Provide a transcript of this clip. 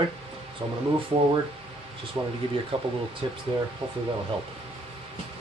So I'm going to move forward. Just wanted to give you a couple little tips there. Hopefully that'll help.